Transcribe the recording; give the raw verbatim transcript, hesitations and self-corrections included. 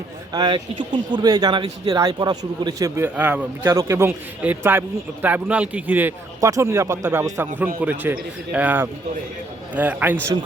আহ, কিছুক্ষণ পূর্বে জানা গেছে যে রায় পড়া শুরু করেছে বে- আহ, বিচারক এবং এই ট্রাইব্যু- ট্রাইব্যুনালকে ঘিরে কঠোর নিরাপত্তা ব্যবস্থা গ্রহণ করেছে আহ, আহ, আইন শৃঙ্খলা।